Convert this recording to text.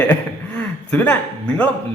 സിബിനെ, നിങ്ങൾ.